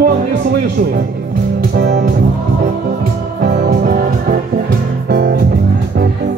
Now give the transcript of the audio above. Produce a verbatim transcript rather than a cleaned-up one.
Не слышу.